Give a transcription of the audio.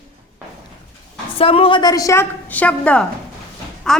समूहदर्शक शब्द.